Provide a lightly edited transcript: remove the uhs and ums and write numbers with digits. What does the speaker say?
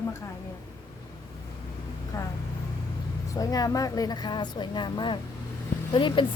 มาขายเนี่ย ค่ะ สวยงามมากเลยนะคะ สวยงามมาก ตัวนี้เป็น